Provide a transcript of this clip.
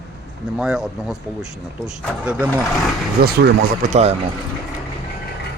Немає одного сполучення. Тож зайдемо, з'ясуємо, запитаємо.